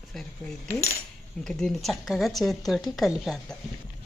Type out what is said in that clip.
సరిపోయిద్ది. ఇంక దీన్ని చక్కగా చేతితోటి కలిపేద్దాం.